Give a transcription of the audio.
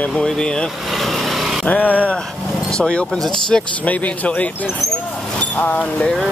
Muy bien. So he opens at 6, maybe till 8. And later.